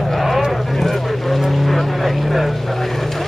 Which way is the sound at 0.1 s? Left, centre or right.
Centre.